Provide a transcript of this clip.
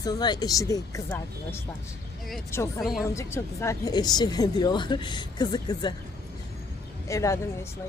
Eşi değil, kız arkadaşlar. Evet. Çok hanım hanımcık, çok güzel eşi diyorlar. Kızı kızı. Evladım yaşına.